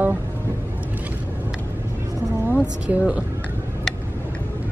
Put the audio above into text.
Oh, that's cute.